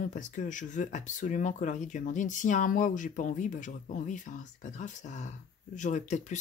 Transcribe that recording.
Parce que je veux absolument colorier du Amandine. S'il y a un mois où j'ai pas envie, bah, j'aurais pas envie. Enfin, c'est pas grave, ça, j'aurais peut-être plus.